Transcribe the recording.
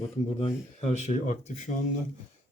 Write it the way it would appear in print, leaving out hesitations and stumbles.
Bakın, buradan her şey aktif şu anda.